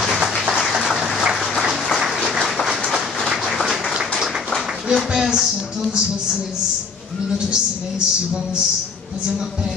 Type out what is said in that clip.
Eu peço a todos vocês um minuto de silêncio, vamos fazer uma prece.